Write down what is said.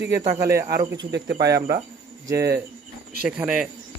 দিকে তাকালে আরও কিছু দেখতে পাই আমরা, যে সেখানে।